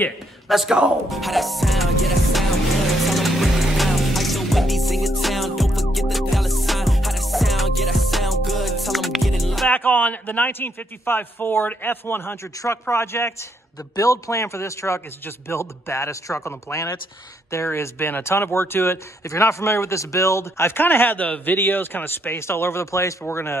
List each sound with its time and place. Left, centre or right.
0.5 s speech: centre
1.0 s music: centre
9.7 s a man's voice: left
13.9 s a man's voice: left
23.2 s speech: left